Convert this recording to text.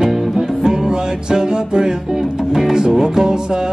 Full right to the brim, so of course I.